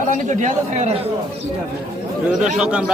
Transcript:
প্রিয় দর্শক, আমরা।